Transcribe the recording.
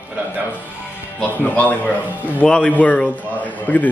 What up, dog? Welcome to Wally World. Wally World. Wally World. Look at this.